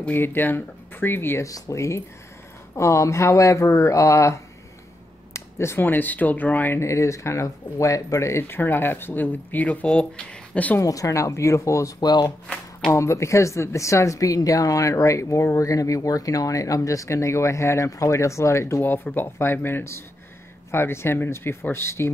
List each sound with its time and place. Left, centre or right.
0.0 s speech: left
1.4 s speech: left
5.3 s a sound: left
5.8 s speech: left
6.8 s speech: left; by 10.8 s centre
10.8 s speech: left
12.0 s speech: left
12.9 s speech: left